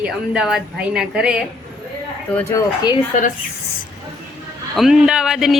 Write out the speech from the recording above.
અમદાવાદ ભાઈના ઘરે. તો જો કેવી સરસ અમદાવાદની.